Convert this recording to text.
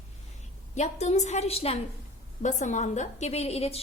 Yaptığımız her işlem basamağında gebeyle iletişim